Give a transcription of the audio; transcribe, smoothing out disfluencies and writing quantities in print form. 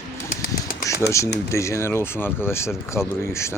Kuşlar şimdi bir dejenere olsun arkadaşlar, bir kadroyu güçlen.